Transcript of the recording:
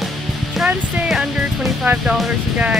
Try to stay under $25, you guys.